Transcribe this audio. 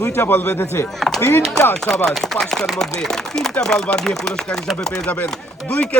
দুইটা বল বেঁধেছে, তিনটা, সাবাস। পাঁচটার মধ্যে তিনটা বল বাঁধিয়ে পুরস্কার হিসাবে পেয়ে যাবেন 2 কেজি।